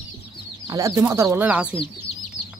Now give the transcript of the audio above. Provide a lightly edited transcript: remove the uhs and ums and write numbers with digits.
على قد ما أقدر والله العظيم.